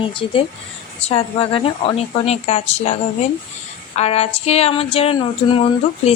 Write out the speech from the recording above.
নিজেদের ছাদ বাগানে অনেক অনেক গাছ লাগাবেন। আর আজকে আমার যারা নতুন বন্ধু, প্লিজ।